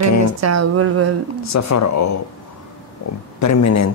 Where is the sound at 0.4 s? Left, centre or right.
Right.